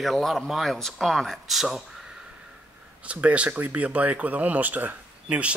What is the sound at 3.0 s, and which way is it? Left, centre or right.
Speech, centre.